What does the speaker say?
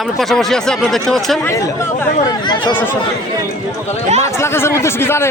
আপনার পাশাপাশি আছে, আপনারা দেখতে পাচ্ছেন। মাস্ক লাগানোর উদ্দেশ্য কি জানেন?